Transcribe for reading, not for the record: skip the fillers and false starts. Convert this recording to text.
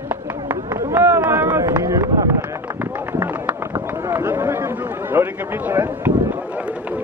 Kom maar, jongens. Ja, ik heb iets, hè.